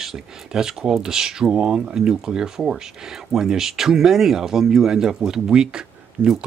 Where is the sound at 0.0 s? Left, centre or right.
Centre.